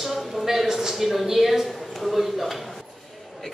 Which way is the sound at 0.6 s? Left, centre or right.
Centre.